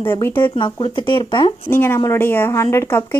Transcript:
இந்த பீட்டருக்கு நான் கொடுத்துட்டே இருப்பேன். நீங்கள் நம்மளுடைய 100 கப் கேக்.